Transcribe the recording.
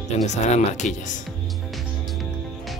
Donde están las marquillas.